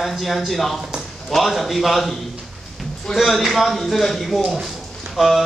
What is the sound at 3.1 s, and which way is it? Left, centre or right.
A man's voice, centre.